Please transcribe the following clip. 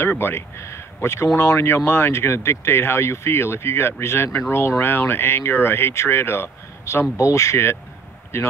Everybody. What's going on in your mind is going to dictate how you feel. If you got resentment rolling around, or anger, or hatred, or some bullshit,